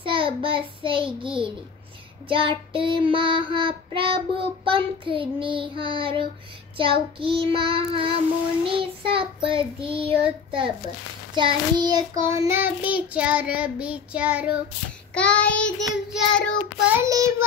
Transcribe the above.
बसई गिरी। जाट महाप्रभु पंथ निहारो, चौकी महामुनि सप दियो तब। चाहिए कौन विचार विचारो, काई दिव्य रूप।